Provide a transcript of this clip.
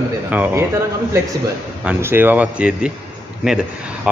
දෙනවා. ඒ තරම් අපි ෆ්ලෙක්සිබල්. අනු සේවාවක් තියෙද්දි නේද?